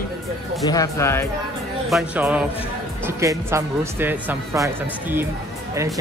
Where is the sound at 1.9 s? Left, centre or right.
Centre.